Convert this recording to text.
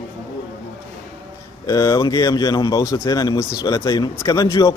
Wange amdjo na humba uso tsena ni musi suala tsa inu. Tsikandza ndjuwe.